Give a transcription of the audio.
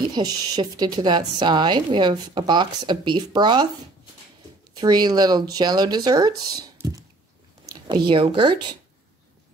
Has shifted to that side. We have a box of beef broth, 3 little Jello desserts, a yogurt.